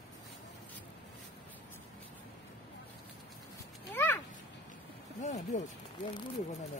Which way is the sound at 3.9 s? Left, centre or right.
Centre.